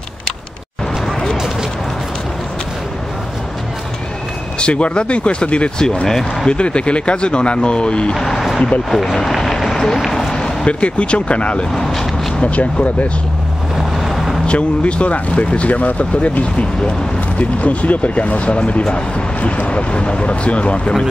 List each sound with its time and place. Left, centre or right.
4.6 s speech: left
6.0 s speech: centre
6.5 s speech: left
8.1 s speech: centre
10.6 s speech: left
11.7 s speech: centre
12.4 s speech: left
13.9 s a sound: centre
14.4 s speech: left